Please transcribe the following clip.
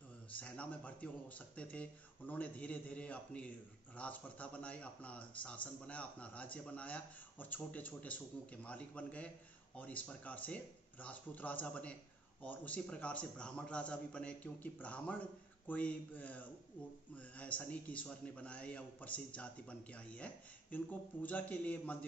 सेना में भर्ती हो सकते थे। उन्होंने धीरे धीरे अपनी राज प्रथा बनाई, अपना शासन बनाया, अपना राज्य बनाया और छोटे छोटे सूबों के मालिक बन गए और इस प्रकार से राजपूत राजा बने। और उसी प्रकार से ब्राह्मण राजा भी बने, क्योंकि ब्राह्मण कोई ऐसा नहीं कि ईश्वर ने बनाया या ऊपर से जाति बन के आई है, इनको पूजा के लिए मंदिर।